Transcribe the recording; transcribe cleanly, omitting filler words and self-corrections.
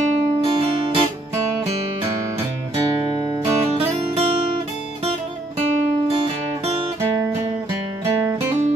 (no speech)